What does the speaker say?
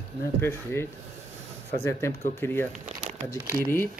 Né? Perfeito. Fazia tempo que eu queria adquirir.